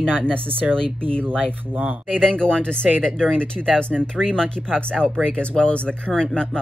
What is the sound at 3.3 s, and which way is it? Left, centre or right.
Speech, left.